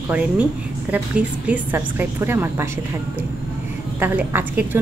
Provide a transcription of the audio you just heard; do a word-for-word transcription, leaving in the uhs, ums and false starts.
করেননি তারা please please subscribe করে আমার পাশে থাকবে। তাহলে আজকের জন্য।